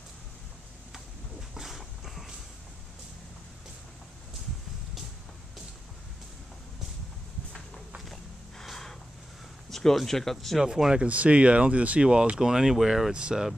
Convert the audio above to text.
Let's go out and check out the seawall. From what I can see, I don't think the seawall is going anywhere. It's